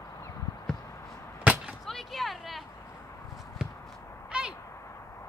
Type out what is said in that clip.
Se oli kierre! Ei!